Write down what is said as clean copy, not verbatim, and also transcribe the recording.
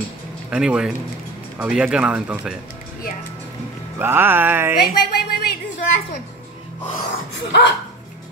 Anyway, había ganado entonces ya. Yeah. Bye. Wait, wait, wait, wait, wait. This is the last one.